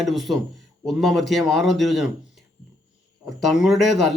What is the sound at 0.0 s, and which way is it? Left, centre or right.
Speech, centre.